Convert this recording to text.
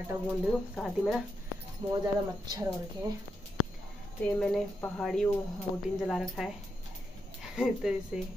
आटा गूंद रही हूँ, साथ ही में ना बहुत ज़्यादा मच्छर हो रखे हैं, तो ये मैंने पहाड़ी वो मोटिन जला रखा है। तो इसे।